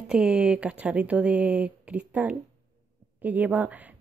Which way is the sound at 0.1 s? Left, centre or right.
Centre.